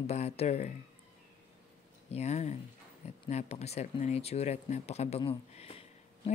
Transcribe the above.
Butter. Yan. At napakasarap na ng itsura at napakabango.